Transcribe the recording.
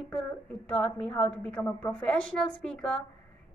It taught me how to become a professional speaker.